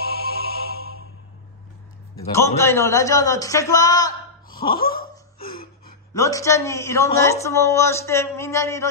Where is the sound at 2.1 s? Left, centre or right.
Centre.